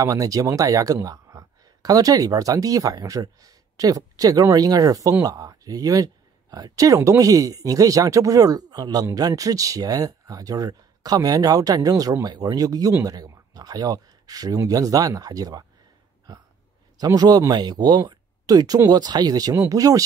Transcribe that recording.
嘛，那结盟代价更大啊！看到这里边，咱第一反应是，这哥们儿应该是疯了啊！因为啊，这种东西你可以想想，这不就是冷战之前啊，就是抗美援朝战争的时候美国人就用的这个嘛，啊，还要使用原子弹呢，还记得吧？啊，咱们说美国对中国采取的行动，不就是？